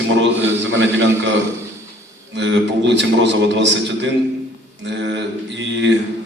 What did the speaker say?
Земельна ділянка по вулиці Морозова, 21 і.